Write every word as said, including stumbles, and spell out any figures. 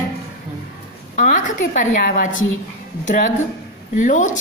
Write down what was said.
आंख के पर्यायवाची द्रग, लोच।